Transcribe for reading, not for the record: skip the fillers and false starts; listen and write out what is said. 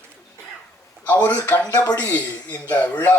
அவர் கண்டபடி இந்த விழா.